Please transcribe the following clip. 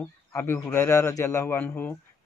আবি হুরায়রা রাদিয়াল্লাহু আনহু।